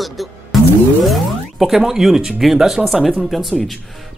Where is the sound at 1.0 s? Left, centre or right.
Centre.